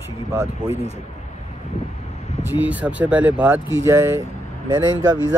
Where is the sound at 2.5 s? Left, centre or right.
Centre.